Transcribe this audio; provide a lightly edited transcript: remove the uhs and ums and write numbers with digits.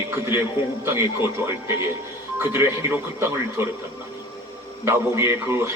그들의 고국 땅에 거주할 때에 그들의 행위로 그 땅을 더럽혔나니 나 보기에 그.